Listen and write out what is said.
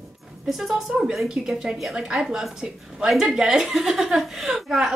This is also a really cute gift idea. Like, I'd love to. Well, I did get it. I got a